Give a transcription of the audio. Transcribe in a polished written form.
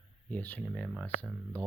예수님의 말씀.